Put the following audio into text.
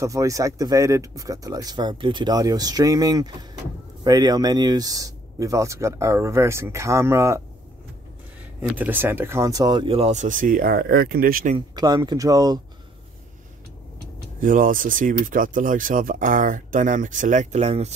Voice activated. We've got the likes of our Bluetooth audio streaming, radio menus. We've also got our reversing camera. Into the center console, you'll also see our air conditioning, climate control. You'll also see we've got the likes of our dynamic select, allowing us